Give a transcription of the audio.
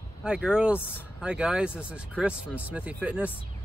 Hi girls, hi guys, this is Chris from Smithey Fitness.